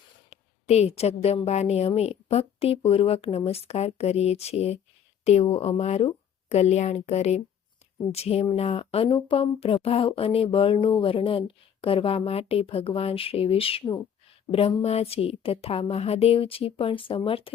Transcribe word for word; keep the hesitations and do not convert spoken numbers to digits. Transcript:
તે જગદંબાને અમે ભક્તિપૂર્વક નમસ્કાર કરીએ છીએ. તેઓ અમારું કલ્યાણ કરે. જેમના અનુપમ પ્રભાવ અને બળનું વર્ણન કરવા માટે ભગવાન શ્રી વિષ્ણુ, બ્રહ્માજી તથા મહાદેવજી પણ સમર્થ.